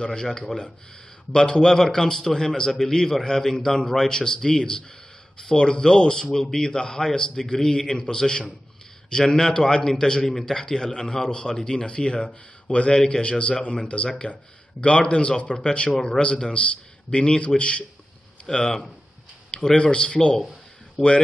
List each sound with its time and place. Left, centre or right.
0.0 s a man's voice: centre
16.2 s a man's voice: centre
17.1 s a man's voice: left